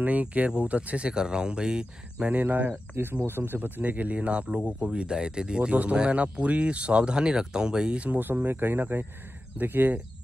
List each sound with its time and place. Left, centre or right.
0.0 s speech: right
2.3 s speech: right; by 8.1 s centre
8.1 s speech: right